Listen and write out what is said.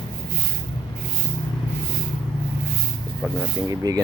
Pag natin kaibigan.